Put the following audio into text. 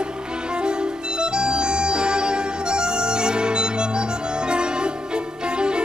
(no speech)